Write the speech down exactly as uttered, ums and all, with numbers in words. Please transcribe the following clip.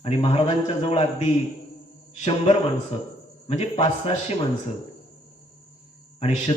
आणि महाराजांच्या जवळ अगदी शंभर माणसं, म्हणजे पाच सातशे माणसं आणि.